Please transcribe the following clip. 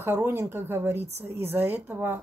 Похоронен, как говорится, из-за этого.